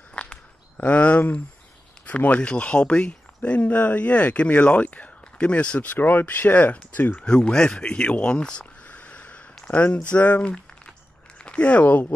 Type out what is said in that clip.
For my little hobby, then yeah, give me a like, give me a subscribe, share to whoever you want, and yeah, well,